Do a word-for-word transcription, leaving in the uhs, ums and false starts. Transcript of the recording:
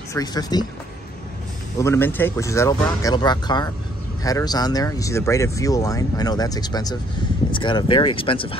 three fifty, aluminum intake, which is Edelbrock, Edelbrock carb, headers on there. You see the braided fuel line. I know that's expensive. It's got a very expensive